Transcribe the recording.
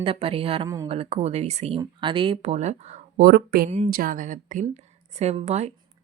இந்த பரிகாரம் உங்களுக்கு உதவி செய்யும். அதே போல் ஒரு பெண் ஜாதகத்தில் செவ்வாய்.